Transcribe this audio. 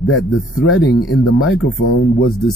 that the threading in the microphone was the